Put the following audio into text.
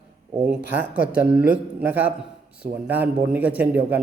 องค์พระก็จะลึกนะครับ ส่วนด้านบนนี้ก็เช่นเดียวกัน